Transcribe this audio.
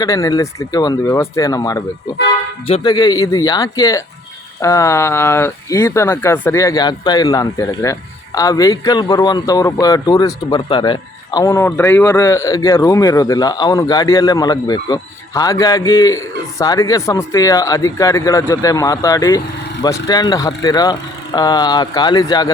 ಕಡೆ ನಿಲ್ಲಿಸಲಿಕ್ಕೆ ಒಂದು ವ್ಯವಸ್ಥೆಯನ್ನು ಮಾಡಬೇಕು. ಜೊತೆಗೆ ಇದು ಯಾಕೆ ಈ ತನಕ ಸರಿಯಾಗಿ ಆಗ್ತಾ ಇಲ್ಲ ಅಂತೇಳಿದರೆ, ಆ ವೆಹಿಕಲ್ ಬರುವಂಥವರು ಟೂರಿಸ್ಟ್ ಬರ್ತಾರೆ, ಅವನು ಡ್ರೈವರ್ಗೆ ರೂಮ್ ಇರೋದಿಲ್ಲ, ಅವನು ಗಾಡಿಯಲ್ಲೇ ಮಲಗಬೇಕು. ಹಾಗಾಗಿ ಸಾರಿಗೆ ಸಂಸ್ಥೆಯ ಅಧಿಕಾರಿಗಳ ಜೊತೆ ಮಾತಾಡಿ ಬಸ್ ಸ್ಟ್ಯಾಂಡ್ ಹತ್ತಿರ ಖಾಲಿ ಜಾಗ.